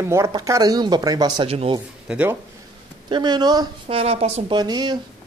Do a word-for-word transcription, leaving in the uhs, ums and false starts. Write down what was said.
Demora pra caramba pra embaçar de novo, entendeu? Terminou, vai lá, passa um paninho.